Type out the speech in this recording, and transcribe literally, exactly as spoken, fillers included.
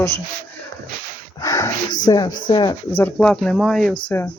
Все, все, зарплат немає, все.